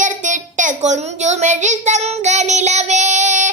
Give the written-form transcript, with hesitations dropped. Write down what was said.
திட்ட கொஞ்சுமெழில் தங்க நிலவே.